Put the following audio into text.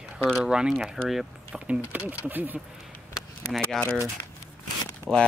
Heard her running, I hurry up, fucking, and I got her.